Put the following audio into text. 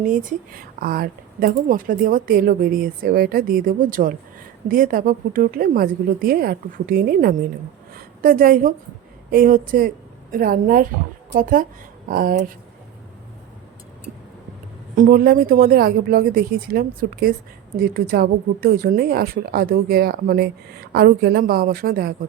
নিয়েছি। আর দেখো মশলা দিয়ে আবার তেলও বেরিয়ে এসেছে। এবার এটা দিয়ে দেবো জল দিয়ে, তারপর ফুটে উঠলে মাছগুলো দিয়ে একটু ফুটিয়ে নিয়ে নামিয়ে নেবো। তা যাই হোক, এই হচ্ছে রান্নার কথা। আর বললামই তোমাদের আগে ব্লগে দেখিয়েছিলাম সুটকেস, যে একটু যাবো ঘুরতে, ওই জন্যই আসলে আদৌ মানে আরও গেলাম বাবা মার সঙ্গে দেখা করতে।